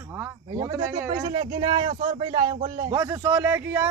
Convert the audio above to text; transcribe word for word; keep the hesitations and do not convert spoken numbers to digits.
हाँ भैया मैं तो पैसे लेके ना आया, सौ रुपये लाया गुल्ले। बस सौ लेके आया।